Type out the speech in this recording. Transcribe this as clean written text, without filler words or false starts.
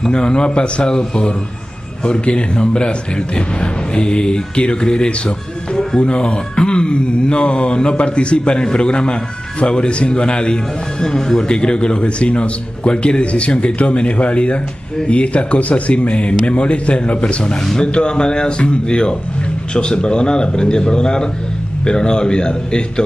No, no ha pasado por quienes nombraste el tema. Quiero creer eso. Uno no participa en el programa favoreciendo a nadie, porque creo que los vecinos, cualquier decisión que tomen es válida, y estas cosas sí me molestan en lo personal, ¿no? De todas maneras, digo, yo sé perdonar, aprendí a perdonar, pero no a olvidar. Esto.